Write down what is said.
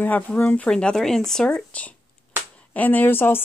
You have room for another insert. And there's also